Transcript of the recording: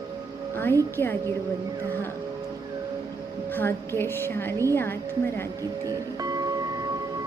ಆಯ್ಕೆಯಾಗಿರುವಂತಹ ಭಾಗ್ಯಶಾಲಿ ಆತ್ಮರಾಗಿದ್ದೀರಿ.